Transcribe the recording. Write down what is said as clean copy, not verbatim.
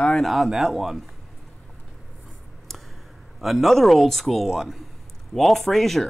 On that one. Another old school one. Walt Frazier.